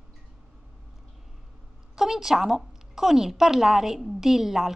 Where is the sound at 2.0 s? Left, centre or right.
Centre.